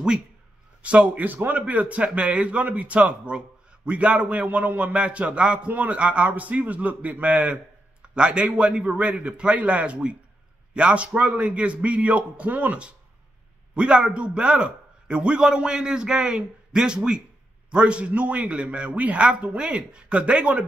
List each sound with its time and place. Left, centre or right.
0.8 s a man's voice: right
1.2 s a man's voice: right